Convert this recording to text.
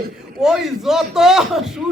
ওই যত।